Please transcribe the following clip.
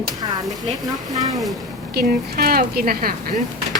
ชานเล็กๆเนาะนั่งกินข้าวกินอาหาร